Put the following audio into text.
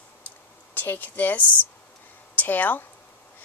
Take this tail.